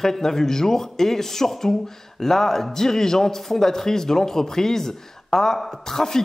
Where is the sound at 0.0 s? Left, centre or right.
Centre.